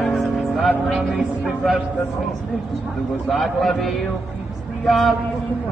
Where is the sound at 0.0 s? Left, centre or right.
Centre.